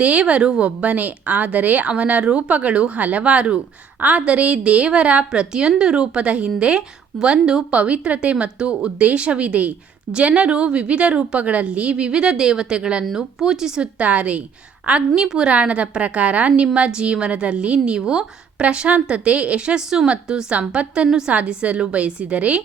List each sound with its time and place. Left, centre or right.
0.0 s a woman's voice: right
14.0 s a woman's voice: right